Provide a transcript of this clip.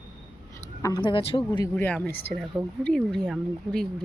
আমাদের কাছেও গুড়ি গুড়ি আম এসছে, দেখো গুড়ি গুড়ি আম, গুড়ি গুড়ি।